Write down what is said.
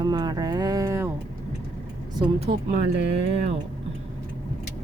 มาแล้ว สมทบมาแล้ว